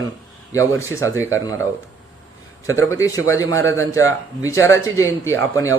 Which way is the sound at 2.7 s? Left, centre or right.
Centre.